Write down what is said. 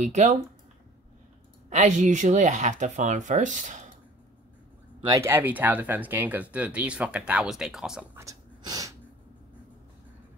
We go. As usually, I have to farm first. Like every tower defense game, because these fucking towers, they cost a lot.